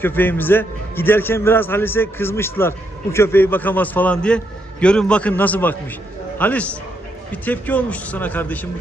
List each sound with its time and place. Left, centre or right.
0.0 s a man's voice: centre